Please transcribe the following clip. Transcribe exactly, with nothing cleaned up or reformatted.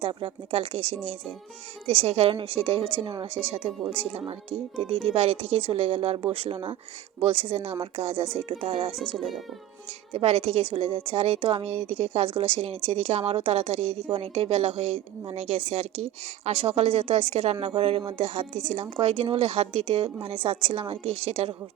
তারপরে আপনি কালকে এসে নিয়ে যান। তো সেই কারণে সেটাই হচ্ছে নুনাসের সাথে বলছিলাম আর কি। তো দিদি বাইরে থেকেই চলে গেল, আর বসলো না, বলছে যে না আমার কাজ আছে, একটু তাড়া আছে, চলে যাবো। তো বাইরে থেকেই চলে যাচ্ছে। আর এই তো আমি এদিকে কাজগুলো সেরে নিচ্ছি, এদিকে আমারও তাড়াতাড়ি, এদিকে অনেকটাই বেলা হয়ে মানে গেছে আর কি। আর সকালে যেহেতু আজকে রান্নাঘরের মধ্যে হাত দিয়েছিলাম, কয়েকদিন হলে হাত দিতে মানে চাচ্ছিলাম আর কি, সেটার।